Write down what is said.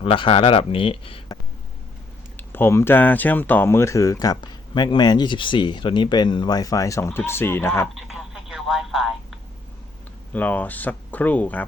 ราคาระดับนี้ ผมจะเชื่อมต่อมือถือกับ MacMan 24 ตัวนี้เป็น Wi-Fi 2.4 นะครับ To configure Wi-Fi. รอสักครู่ครับ